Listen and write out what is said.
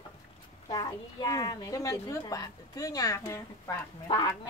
ปากอียาแหม จะมันคือปาก คือยาแฮะ ปากแหม ปากแหม